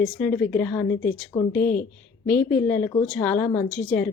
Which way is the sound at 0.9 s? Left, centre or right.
Left.